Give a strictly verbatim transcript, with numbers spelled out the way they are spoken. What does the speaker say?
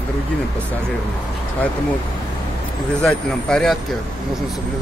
Другими пассажирами. Поэтому в обязательном порядке нужно соблюдать.